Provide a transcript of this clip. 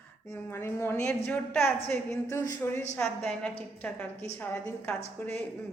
মানে মনের জোরটা আছে, কিন্তু শরীর সাথ দেয় না ঠিকঠাক আর কি, সারাদিন কাজ করে।